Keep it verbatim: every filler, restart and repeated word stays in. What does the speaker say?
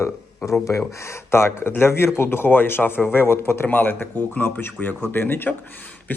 Робив. Так, для Whirlpool духової шафи ви от потримали таку кнопочку, як годинничок.